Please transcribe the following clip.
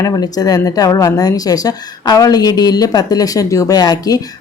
വിളിച്ചത്. എന്നിട്ട് അവൾ വന്നതിന് ശേഷം അവൾ ഈ ഡീലിൽ 10 ലക്ഷം രൂപയാക്കി.